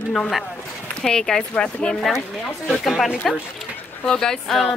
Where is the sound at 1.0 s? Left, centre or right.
Centre.